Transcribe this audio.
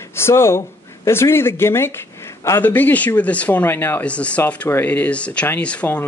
So that's really the gimmick. The big issue with this phone right now is the software. It is a Chinese phone.